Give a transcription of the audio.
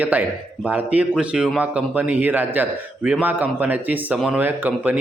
येत आहे. भारतीय कृषी विमा कंपनी ही राज्यात विमा कंपन्याची समन्वयक कंपनी.